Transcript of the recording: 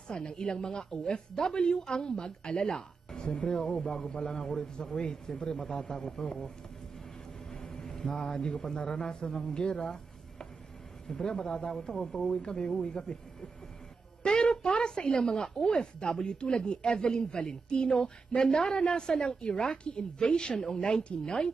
Ng ilang mga OFW ang mag-alala. Siyempre ako, bago pa lang ako rito sa Kuwait, siyempre matatakot ako na hindi ko pa naranasan ng gera. Siyempre matatakot ako, pauwi kami, uwi kami. Pero para sa ilang mga OFW tulad ni Evelyn Valentino na naranasan ang Iraqi invasion noong 1990,